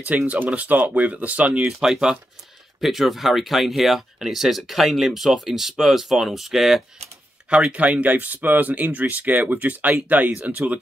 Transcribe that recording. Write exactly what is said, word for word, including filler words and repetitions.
I'm going to start with the Sun newspaper. Picture of Harry Kane here, and it says, Kane limps off in Spurs final scare. Harry Kane gave Spurs an injury scare with just eight days until the